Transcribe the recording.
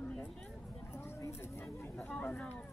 Oh no.